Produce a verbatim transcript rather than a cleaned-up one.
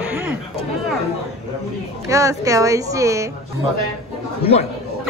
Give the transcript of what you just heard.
うん。陽介、美味しい。うまい。うまい。